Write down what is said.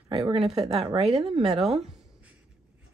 All right, we're gonna put that right in the middle.